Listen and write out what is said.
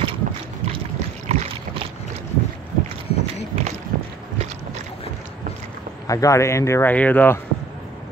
I gotta end it right here though.